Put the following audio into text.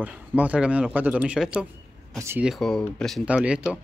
Vamos a estar cambiando los 4 tornillos estos. Así dejo presentable esto.